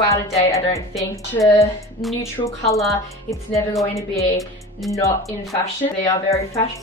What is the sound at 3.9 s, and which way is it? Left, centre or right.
Speech, centre.